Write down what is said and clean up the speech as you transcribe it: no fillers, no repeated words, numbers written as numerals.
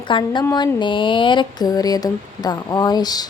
കണ്ണമ്മോൻ നേരെ കയറിയതും ഇതാ ഓനിഷ്.